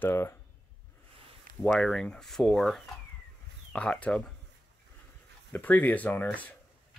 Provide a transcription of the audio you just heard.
The wiring for a hot tub. The previous owners